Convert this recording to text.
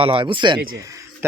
ভালো হয়, বুঝছেন? এই যে।